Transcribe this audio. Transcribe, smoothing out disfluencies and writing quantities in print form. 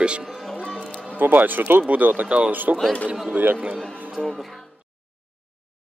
Пишемо. Побач, що тут буде отака от штука, буде як не. Добре.